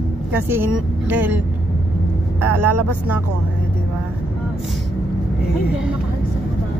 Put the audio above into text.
Kasi dahil lalabas na ako, eh, di ba? Ay, hindi ako makahalis sa mga bata.